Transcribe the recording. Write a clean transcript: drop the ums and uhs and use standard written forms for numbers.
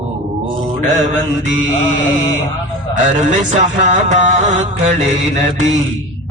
கூட வந்தீர். அருமை சஹாபாக்களே நபி.